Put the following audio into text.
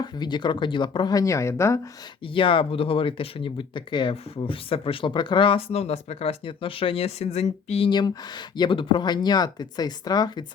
В виде крокодила проганяє, да? Я буду говорити що-нибудь таке, все пройшло прекрасно, у нас прекрасні отношения з Сі Цзіньпінем. Я буду проганяти цей страх від.